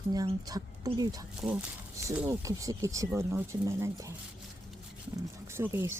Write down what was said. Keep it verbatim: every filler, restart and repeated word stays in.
그냥 잡, 뿌리를 잡고 쑥 깊숙이 집어넣어주면 돼. 음, 흙 속에 있.